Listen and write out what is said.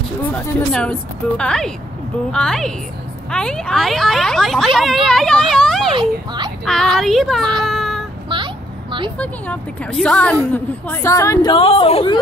Booped in the nose. Boop. I. Boop. I. I. I. I. I. I. I. I. I. I. Arriba. Are you flicking off the camera? Son! Son, no!